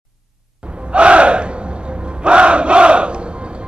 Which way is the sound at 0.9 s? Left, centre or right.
Right.